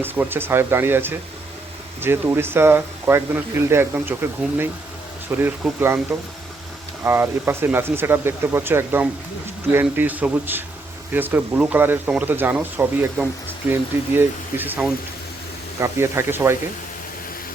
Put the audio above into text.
করছে, সাহেব দাঁড়িয়ে আছে। যেহেতু উড়িষ্যা কয়েকদিনের ফিল্ডে একদম চোখে ঘুম নেই, শরীর খুব ক্লান্ত। আর এপাশে machine set up দেখতে পাচ্ছ, একদম 20 সবুজ, বিশেষ করে ব্লু কালারের, তোমরা তো জানো সবই একদম 20 দিয়ে পিসি সাউন্ড কাঁপিয়ে থাকে সবাইকে।